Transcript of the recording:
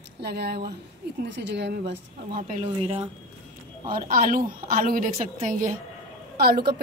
लगाया हुआ इतने सी जगह में बस। और वहाँ पे एलोवेरा और आलू भी देख सकते हैं, ये आलू का।